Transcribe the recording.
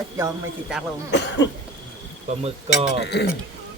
จองไม่สิตักลง ปลาหมึกกรอบ